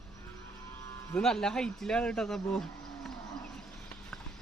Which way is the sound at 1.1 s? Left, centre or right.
Centre.